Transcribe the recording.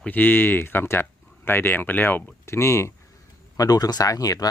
วิธีกำจัดไรแดงไปแล้ว ที่นี่ มาดูถึงสาเหตุว่า